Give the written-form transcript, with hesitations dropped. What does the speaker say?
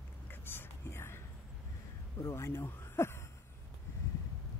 Because, yeah, what do I know?